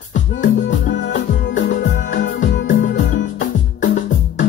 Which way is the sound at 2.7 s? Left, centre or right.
Left.